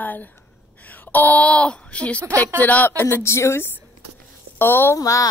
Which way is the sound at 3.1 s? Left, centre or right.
Left.